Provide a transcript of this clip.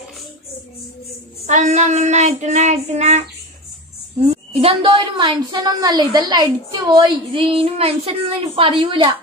ഇതെന്തോ ഒരു മനുഷ്യനൊന്നല്ല, ഇതെല്ലാം അടിച്ചു പോയി. ഇത് ഇനി മനുഷ്യനൊന്നും ഇനി പറയൂല.